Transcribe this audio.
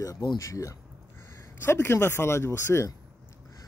Bom dia. Sabe quem vai falar de você?